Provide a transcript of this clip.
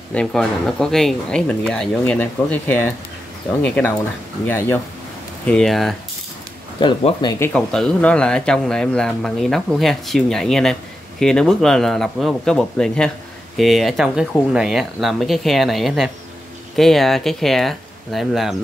Anh em coi là nó có cái ấy mình gài vô nghe anh em, có cái khe chỗ ngay cái đầu nè, mình gài vô. Thì cái lục quất này, cái cầu tử nó là ở trong là em làm bằng inox luôn ha, siêu nhạy nha anh em. Khi nó bước lên là đập nó một cái bụp liền ha. Thì ở trong cái khuôn này á, làm mấy cái khe này anh em, cái khe á, là em làm.